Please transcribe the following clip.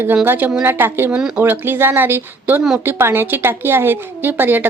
गंगा जमुना टाकी म्हणून ओळखली जाणारी दोन मोठी पाण्याची टाकी आहेत, जी पर्यटक.